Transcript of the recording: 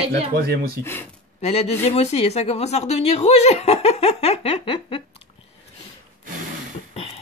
La troisième aussi. Mais la deuxième aussi, et ça commence à redevenir rouge.